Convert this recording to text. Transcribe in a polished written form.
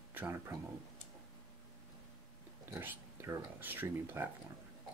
Trying to promote their streaming platform.